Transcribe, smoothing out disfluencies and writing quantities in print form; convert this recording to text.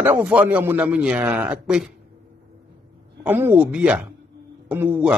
Adamfoɔ ne ɔmo nam nyinaa akpe. Ɔmo wɔ obi a ɔmo wu a.